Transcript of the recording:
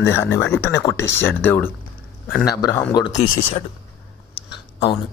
సందేహాన్ని వెంటనే కొట్టేసాడు దేవుడు. వెంటనే అబ్రహాం కూడా తీసేశాడు. అవును.